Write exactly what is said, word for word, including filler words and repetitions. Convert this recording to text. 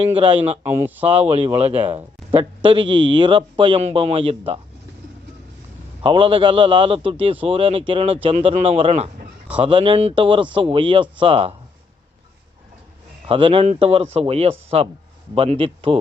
ಮಾಳಿಂಗರಾಯನ ವಂಶಾವಳಿ ಒಳಗೆ ಪೆಟ್ಟರಿಗೆ ಈರಪ್ಪ ಎಂಬವ ಇದ್ದ. ಹವಳದ ಗಲ್ಲ, ಲಾಲ ತುಟಿ, ಸೂರ್ಯನ ಕಿರಣ, ಚಂದ್ರನ ವರ್ಣ. ಹದಿನೆಂಟು ವರ್ಷ ವಯಸ್ಸ ಹದಿನೆಂಟು ವರ್ಷ ವಯಸ್ಸ ಬಂದಿತ್ತು.